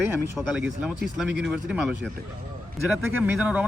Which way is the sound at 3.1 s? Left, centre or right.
Centre.